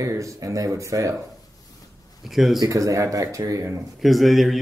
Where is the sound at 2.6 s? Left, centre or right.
Right.